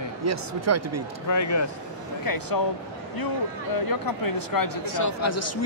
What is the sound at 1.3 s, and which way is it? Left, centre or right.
Speech, left.